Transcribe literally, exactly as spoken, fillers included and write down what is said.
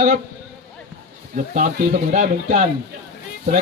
ครับ ยกตามตีเสมอได้เหมือนกัน